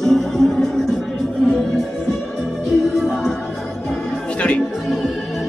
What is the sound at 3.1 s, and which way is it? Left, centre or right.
Music, centre.